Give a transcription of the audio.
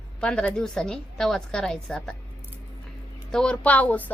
15 दिवसांनी तवाच करायचं आता. तवर पाऊस.